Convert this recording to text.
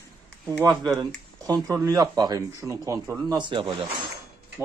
Bu valflerin kontrolünü yap bakayım. Şunun kontrolünü nasıl yapacaksın?